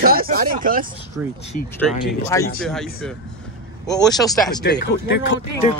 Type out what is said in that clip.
Cuss? I didn't cuss. Straight cheeks. Straight cheeks. How you feel? How you feel? What's your stats today? Their